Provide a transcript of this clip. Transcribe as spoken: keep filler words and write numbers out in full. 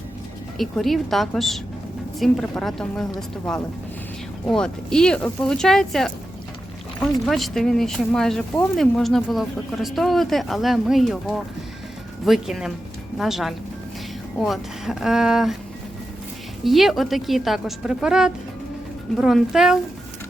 І корів також цим препаратом ми глистували. От, і виходить, ось бачите, він ще майже повний, можна було б використовувати, але ми його викинемо, на жаль. От, е, є отакий також препарат Бронтел.